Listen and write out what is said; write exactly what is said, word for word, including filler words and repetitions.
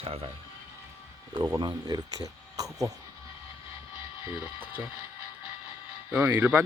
작아요. 요거는 이렇게 크고 여기도 크죠. 이건 일반.